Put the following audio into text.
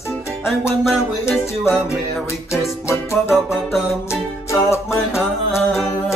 I wanna wish you a Merry Christmas from the bottom of my heart.